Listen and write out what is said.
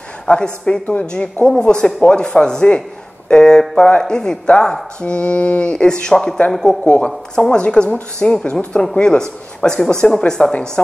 A respeito de como você pode fazer para evitar que esse choque térmico ocorra. São umas dicas muito simples, muito tranquilas, mas que se você não prestar atenção,